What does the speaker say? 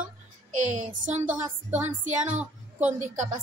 Son dos ancianos con discapacidad.